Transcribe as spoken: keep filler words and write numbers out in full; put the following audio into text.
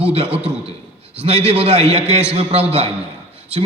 Буде отрути. Знайди бодай якесь виправдання. Цьому.